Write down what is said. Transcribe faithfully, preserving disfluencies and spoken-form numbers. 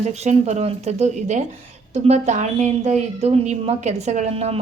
Transaction ಬರುವಂಥದ್ದು ಇದೆ. ತುಂಬ ತಾಳ್ಮೆಯಿಂದ ಇದ್ದು ನಿಮ್ಮ ಕೆಲಸಗಳನ್ನು.